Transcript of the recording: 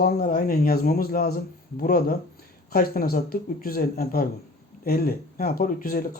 Kalanları aynen yazmamız lazım. Burada kaç tane sattık? 350, pardon 50. Ne yapar? 350.